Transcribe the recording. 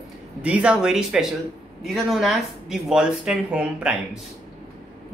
These are very special. These are known as the Wolstenholme primes.